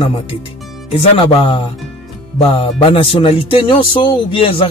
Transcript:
Na Matete eza na ba nationalité nyonso ou bien eza?